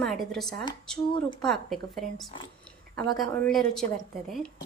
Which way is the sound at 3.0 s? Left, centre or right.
Centre.